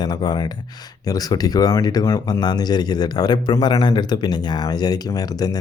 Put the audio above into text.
എന്നൊക്കെ പറഞ്ഞിട്ട് ഇനി റിസോർട്ടിലേക്ക് പോകാൻ വേണ്ടിയിട്ട് വന്നാന്ന് വിചാരിക്കരുത് കേട്ടോ. അവരെപ്പോഴും പറയണ എന്റെ അടുത്ത്. പിന്നെ ഞാൻ വിചാരിക്കും വെറുതെ.